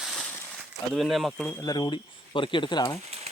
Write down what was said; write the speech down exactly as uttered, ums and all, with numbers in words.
അത് പിന്നെ മക്കളും എല്ലാവരും കൂടി പെറുക്കിയെടുക്കലാണ്.